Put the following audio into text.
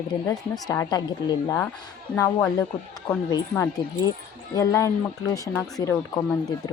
ಇನ್ನೂ ಸ್ಟಾರ್ಟ್ ಆಗಿರಲಿಲ್ಲ. ನಾವು ಅಲ್ಲೇ ಕುತ್ಕೊಂಡು ವೆಯ್ಟ್ ಮಾಡ್ತಿದ್ವಿ. ಎಲ್ಲ ಹೆಣ್ಮಕ್ಳು ಚೆನ್ನಾಗಿ ಸೀರೆ ಉಟ್ಕೊಂಬಂದಿದ್ರು.